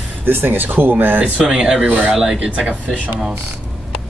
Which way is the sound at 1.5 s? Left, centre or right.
Centre.